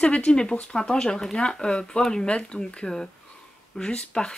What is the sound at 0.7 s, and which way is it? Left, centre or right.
Speech, centre.